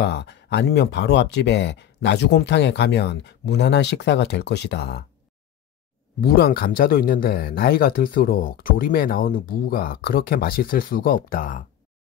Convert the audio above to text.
아니면 바로 앞집에 나주곰탕에 가면 무난한 식사가 될 것이다. 무랑 감자도 있는데 나이가 들수록 조림에 나오는 무가 그렇게 맛있을 수가 없다.